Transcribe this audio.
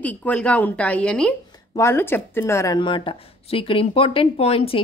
ఈక్వల్గా ఉంటాయి అని వాళ్ళు చెప్తున్నారు అనమాట. సో ఇక్కడ ఇంపార్టెంట్ పాయింట్స్.